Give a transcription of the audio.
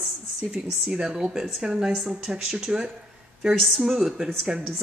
See if you can see that a little bit. It's got a nice little texture to it. Very smooth, but it's got a design.